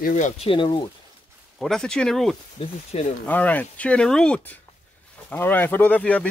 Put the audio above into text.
Here we have Cheney root. Oh, that's a Cheney root. This is Cheney root. All right, Cheney root. All right, for those of you who have been